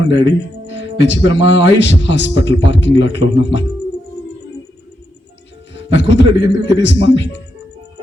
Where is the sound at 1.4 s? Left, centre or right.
Left.